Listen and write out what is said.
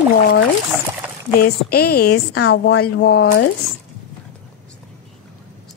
Walls. This is our wall walls.